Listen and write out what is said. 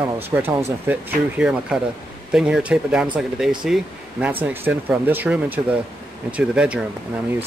The square tunnel is going to fit through here. I'm going to cut a thing here, tape it down just like I did the AC, and that's going to extend from this room into the bedroom. And I'm going to use